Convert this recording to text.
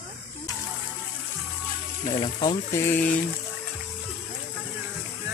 Na ilang fountain.